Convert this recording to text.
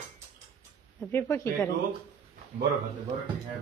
পেপো কি করে? বড় খাতে বড়।